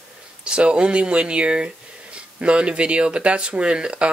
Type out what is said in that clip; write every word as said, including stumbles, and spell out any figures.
So only when you're not in a video, but that's when um,